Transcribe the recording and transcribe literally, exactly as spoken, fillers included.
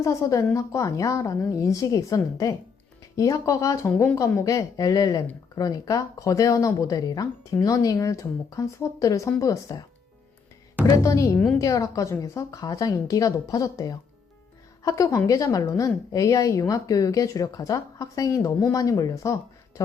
사서 되는 학과 아니야? 라는 인식이 있었는데 이 학과가 전공 과목에 LLM, 그러니까 거대 언어 모델이랑 딥러닝을 접목한 수업들을 선보였어요. 그랬더니 인문계열 학과 중에서 가장 인기가 높아졌대요. 학교 관계자 말로는 AI 융합교육에 주력하자 학생이 너무 많이 몰려서.